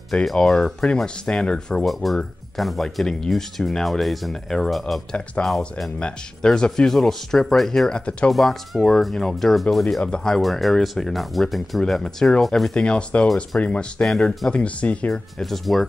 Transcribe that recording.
They are pretty much standard for what we're kind of like getting used to nowadays in the era of textiles and mesh. There's a fused little strip right here at the toe box for, you know, durability of the high wear area so that you're not ripping through that material. Everything else though is pretty much standard. Nothing to see here. It just works.